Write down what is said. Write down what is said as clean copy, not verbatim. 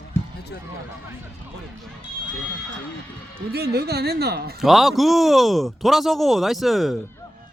운전 너가 안 했나? 아, good! 돌아서고, nice.